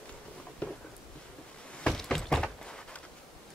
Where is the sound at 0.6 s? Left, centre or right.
Left.